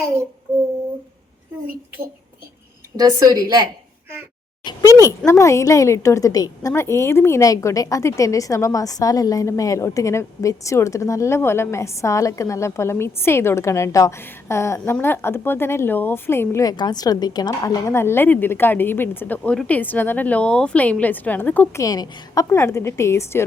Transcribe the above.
Dress ഊരി അല്ലേ? പിന്നെ നമ്മൾ അയില ഇട്ട് കൊടുത്തിട്ടേ നമ്മൾ ഏത് മീനായിക്കോട്ടെ അതിട്ടതിന് ശേഷം നമ്മൾ മസാല എല്ലാം അതിന്റെ മേലോട്ട് ഇങ്ങനെ വെച്ച് കൊടുത്തിട്ട് നല്ലപോലെ മസാല ഒക്കെ നല്ലപോലെ മിക്സ് ചെയ്ത് കൊടുക്കണം കേട്ടോ. നമ്മൾ അതുപോലെ തന്നെ ലോ ഫ്ലെയിമിൽ വെക്കാൻ ശ്രദ്ധിക്കണം. അല്ലെങ്കിൽ നല്ല രീതിയിൽ കടി പിടിച്ചിട്ട് ഒരു ടേസ്റ്റ് നല്ല ലോ ഫ്ലെയിമിൽ വെച്ചിട്ട് വേണം അത് കുക്ക് ചെയ്യാൻ. അപ്പോഴാണ് ഇതിന്റെ ടേസ്റ്റ്.